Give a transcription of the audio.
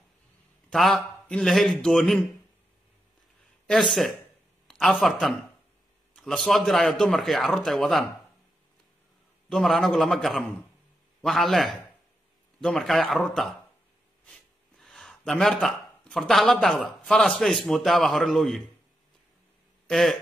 Taa in la heli doonin. Ese 40 lasoo diraayo dumarka iyo carruurta ay wadaan, dumar anagu lama garamno. Waxaan leeyahay dumarka iyo carruurta, dameerta fardaha la daaqda faras face moodaabaa hore loo yidhi. Ee.